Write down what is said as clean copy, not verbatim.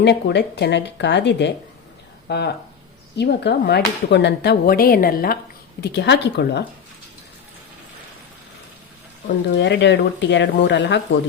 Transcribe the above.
ಎಣ್ಣೆ ಕೂಡ ಚೆನ್ನಾಗಿ ಕಾದಿದೆ. ಇವಾಗ ಮಾಡಿಟ್ಟುಕೊಂಡಂಥ ವಡೆಯನ್ನೆಲ್ಲ ಇದಕ್ಕೆ ಹಾಕಿಕೊಳ್ಳುವ. ಒಂದು ಎರಡೆರಡು ಒಟ್ಟಿಗೆ ಎರಡು ಮೂರೆಲ್ಲ ಹಾಕ್ಬೋದು.